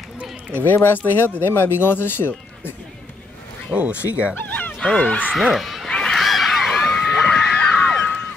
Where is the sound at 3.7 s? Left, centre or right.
Right.